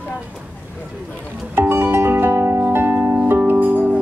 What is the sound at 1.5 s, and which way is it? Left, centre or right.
Music, right.